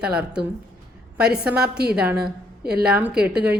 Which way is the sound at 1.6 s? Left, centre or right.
Right.